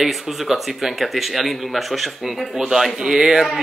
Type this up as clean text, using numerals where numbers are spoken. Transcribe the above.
Davis, húzzuk a cipőnket és elindulunk, mert sose fogunk odaérni.